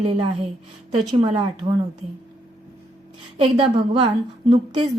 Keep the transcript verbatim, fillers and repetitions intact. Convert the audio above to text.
आहे त्याची मला आठवण होते. एकदा भगवान नुकतेच.